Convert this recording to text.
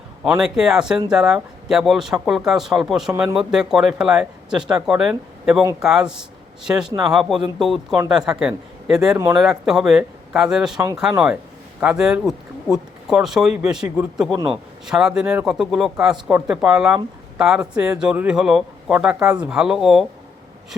অনেকে আছেন যারা কেবল সকল কাজ স্বল্প সময়ের মধ্যে করে ফেলার চেষ্টা করেন এবং কাজ শেষ না হওয়া পর্যন্ত উৎকণ্ঠায় থাকেন। এদের মনে রাখতে হবে, কাজের সংখ্যা নয়, কাজের উৎকর্ষই বেশি গুরুত্বপূর্ণ। সারাদিনের কতগুলো কাজ করতে পারলাম তার চেয়ে জরুরি হলো কটা কাজ ভালো ও।